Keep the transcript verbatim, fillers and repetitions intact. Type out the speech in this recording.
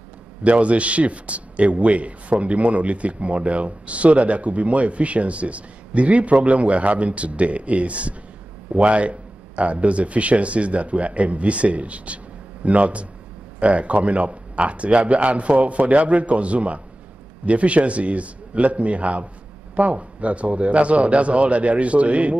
There was a shift away from the monolithic model so that there could be more efficiencies. The real problem we're having today is why are those efficiencies that were envisaged not uh, coming up at? And for, for the average consumer, the efficiency is, let me have power. That's all there. That's all, that's all that there is to So you it.